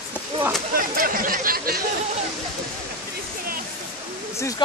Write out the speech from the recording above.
Siis.